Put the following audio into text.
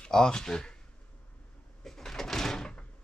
Oster.